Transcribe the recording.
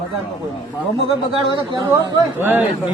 ગમો કઈ બગાડ હોય તો કહેજો હો કોઈ.